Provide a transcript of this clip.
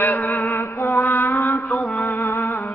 إن كنتم.